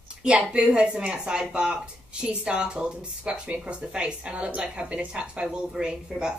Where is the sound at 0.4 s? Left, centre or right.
Centre.